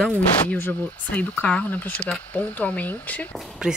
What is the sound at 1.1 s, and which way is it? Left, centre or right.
Speech, left.